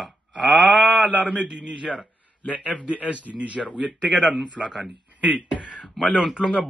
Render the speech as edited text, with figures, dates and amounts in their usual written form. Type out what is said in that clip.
Ah, l'armée du Niger, les FDS du Niger, u ye tɛgɛ da ninnu fila kan di. Maliyɛnw, tulonkɛ.